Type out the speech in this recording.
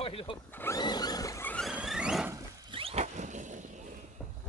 Right up.